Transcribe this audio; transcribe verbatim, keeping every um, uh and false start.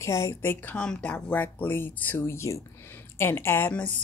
Okay, they come directly to you. And